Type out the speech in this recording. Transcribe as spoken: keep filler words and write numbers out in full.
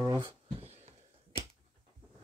Of.